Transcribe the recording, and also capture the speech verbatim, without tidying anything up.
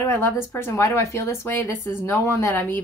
Do I love this person? Why do I feel this way? This is no one that I'm even